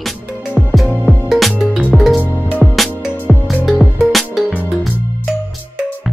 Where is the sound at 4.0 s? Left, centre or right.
Centre.